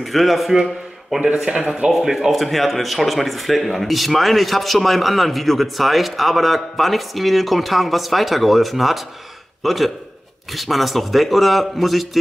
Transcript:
Grill dafür. Und der hat das hier einfach draufgelegt auf den Herd und jetzt schaut euch mal diese Flecken an. Ich meine, ich habe es schon mal im anderen Video gezeigt, aber da war nichts irgendwie in den Kommentaren, was weitergeholfen hat. Leute, kriegt man das noch weg oder muss ich